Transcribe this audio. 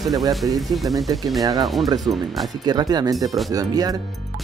Le voy a pedir simplemente que me haga un resumen, así que rápidamente procedo a enviar.